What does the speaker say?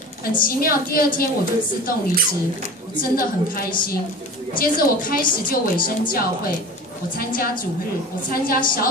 很奇妙，第二天我就自动离职，我真的很开心。接着我开始就委身教会，我参加主日，我参加小。